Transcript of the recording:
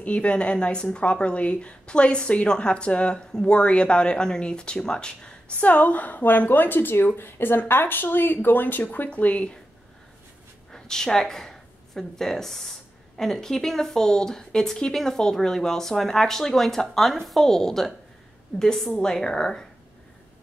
Even and nice and properly placed, so you don't have to worry about it underneath too much. So what I'm going to do is I'm actually going to quickly check for this, and it's keeping the fold really well. So I'm actually going to unfold this layer.